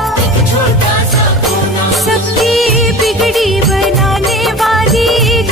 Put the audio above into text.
एक छोटा सा कोना। सबकी बिगड़ी बनाने वाली।